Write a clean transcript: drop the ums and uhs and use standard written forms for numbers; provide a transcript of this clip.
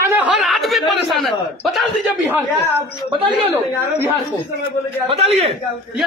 है, हर आदमी परेशान है। बता दीजिए बिहार को, बता लिए लोग बिहार को, बता लिए। ये।